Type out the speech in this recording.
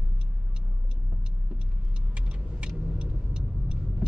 (no speech)